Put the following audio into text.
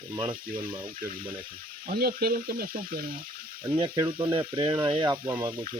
માણસ જીવનમાં ઉપયોગી બને છે. અન્ય ખેડૂત તમે શું પ્રેરણા? અન્ય ખેડૂતોને પ્રેરણા એ આપવા માગું છું.